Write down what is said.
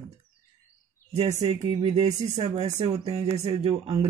जैसे कि विदेशी शब्द ऐसे होते हैं जैसे जो।